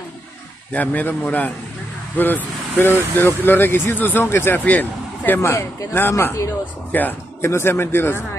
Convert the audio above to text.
Yamero Morán. Pero los requisitos son que sea fiel. ¿Qué más? Nada Fiel, que no sea más. mentiroso. Que no sea mentiroso. Ajá.